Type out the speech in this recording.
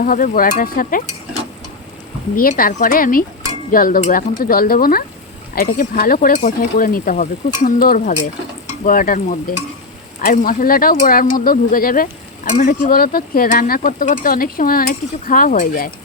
হবে বড়াটার সাথে। দিয়ে তারপরে আমি জল দেবো। এখন তো জল দেবো না। আর এটাকে ভালো করে কষাই করে নিতে হবে খুব সুন্দরভাবে বড়াটার মধ্যে। আর মশলাটাও বড়ার মধ্যেও ঢুকে যাবে। আর মানে কী বলতো, রান্না করতে করতে অনেক সময় অনেক কিছু খাওয়া হয়ে যায়।